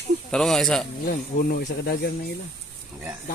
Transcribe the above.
Taro nga isa. Ilan, uno isa kadagan na ila. Yeah.